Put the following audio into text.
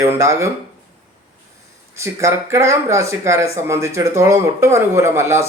ഉണ്ടാകും. കർക്കിടകം രാശിക്കാരെ സംബന്ധിച്ചിടത്തോളം ഒട്ടും അനുകൂലമല്ല.